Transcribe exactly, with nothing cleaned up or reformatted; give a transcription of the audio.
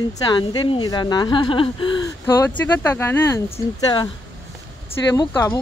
진짜 안 됩니다. 나 더 찍었다가는 진짜 집에 못 가, 못.